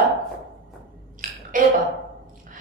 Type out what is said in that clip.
1번.